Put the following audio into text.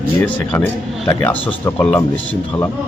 গিয়ে সেখানে তাকে আশ্বস্ত করলাম, নিশ্চিন্ত হলাম।